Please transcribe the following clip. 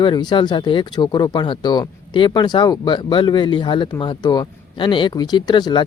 વિશાલ સાથે એક છોકરો પણ હતો. તે પણ સાવ બલવેલી હાલતમાં હતો અને એક વિચિત્ર જ.